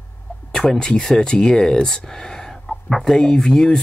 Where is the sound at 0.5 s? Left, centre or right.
Centre.